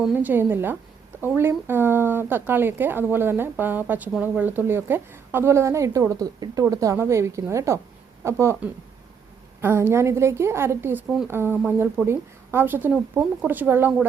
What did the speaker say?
ഒന്നും ചെയ്യുന്നില്ല. ഉള്ളിയും തക്കാളിയൊക്കെ അതുപോലെ തന്നെ പച്ചമുളക് വെളുത്തുള്ളിയൊക്കെ അതുപോലെ തന്നെ ഇട്ട് കൊടുത്താണ് വേവിക്കുന്നത് കേട്ടോ. അപ്പോൾ ഞാനിതിലേക്ക് 1/2 ടീസ്പൂൺ മഞ്ഞൾപ്പൊടിയും ആവശ്യത്തിന് ഉപ്പും കുറച്ച് വെള്ളവും കൂടെ.